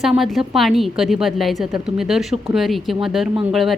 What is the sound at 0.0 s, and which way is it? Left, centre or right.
A woman's voice, centre.